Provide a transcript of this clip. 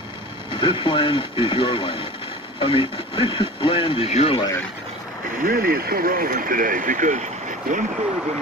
This land is your land. I mean, this land is your land. Really, it's so relevant today because 1/3 of